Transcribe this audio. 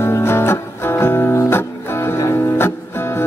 (no speech)